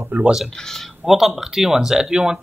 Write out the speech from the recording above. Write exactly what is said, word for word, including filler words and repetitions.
بالوزن، وبطبق T واحد زائد U واحد.